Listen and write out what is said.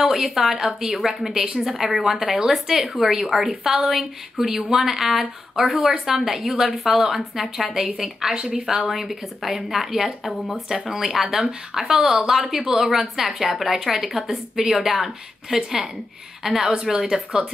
What you thought of the recommendations of everyone that I listed. Who are you already following? Who do you want to add? Or who are some that you love to follow on Snapchat that you think I should be following? Because if I am not yet, I will most definitely add them. I follow a lot of people over on Snapchat, but I tried to cut this video down to 10, and that was really difficult.